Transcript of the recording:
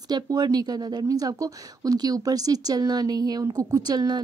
Step over नहीं करना, that means आपको उनके ऊपर से चलना नहीं है, उनको कुचलना।